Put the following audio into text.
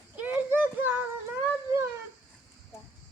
Gerizekalı, ne yapıyorsun?